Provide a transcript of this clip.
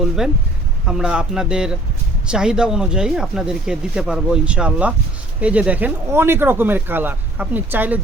বলবেন, আমরা আপনাদের চাহিদা অনুযায়ী আপনাদেরকে দিতে পারবো ইনশাআল্লাহ। এই যে দেখেন অনেক রকমের কালার, আপনি চাইলে।